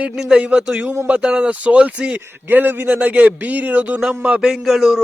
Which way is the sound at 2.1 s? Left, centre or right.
Right.